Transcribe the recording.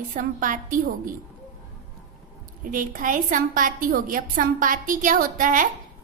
संपाती होगी, रेखाएं संपाती होगी। अब संपाती क्या होता है?